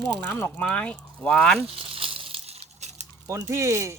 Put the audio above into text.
ม่วงน้ำหนอกไม้ หวาน คนที่